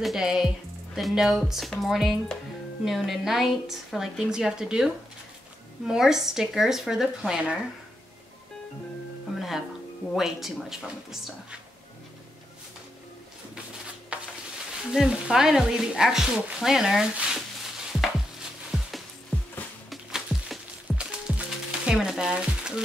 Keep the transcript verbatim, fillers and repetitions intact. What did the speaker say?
The day, the notes for morning, noon, and night for like things you have to do. More stickers for the planner. I'm gonna have way too much fun with this stuff. And then finally, the actual planner came in a bag.